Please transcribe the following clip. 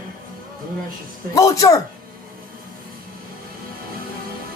Maybe I should stay. Vulture!